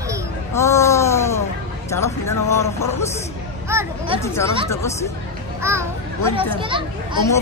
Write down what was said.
تعرفي ان أنا بعرف ارقص؟ انت تعرفي ترقصي؟ آه. وانت؟ قوم.